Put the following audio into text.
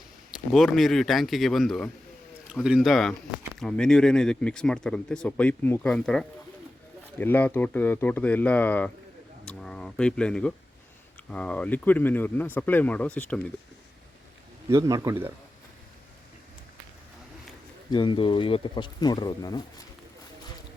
Bore ನೀರು ಈ ಟ್ಯಾಂಕಿಗೆ ಬಂದು ಅದರಿಂದ ಮೆನ್ಯೂರ್ ಏನೋ ಇದಕ್ಕೆ ಮಿಕ್ಸ್ ಮಾಡ್ತಾರಂತೆ. ಸೊ ಪೈಪ್ ಮುಖಾಂತರ ಎಲ್ಲ ತೋಟದ ಎಲ್ಲ ಪೈಪ್ ಲೈನಿಗೂ ಲಿಕ್ವಿಡ್ ಮೆನ್ಯೂರ್ನ ಸಪ್ಲೈ ಮಾಡೋ ಸಿಸ್ಟಮ್ ಇದು. ಇದೊಂದು ಮಾಡ್ಕೊಂಡಿದ್ದಾರೆ. ಇದೊಂದು ಇವತ್ತು ಫಸ್ಟ್ ನೋಡಿರೋದು ನಾನು.